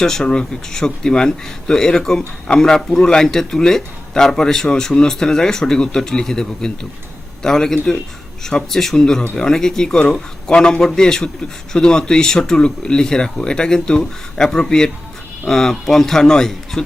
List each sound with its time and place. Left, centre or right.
0.0 s speech: centre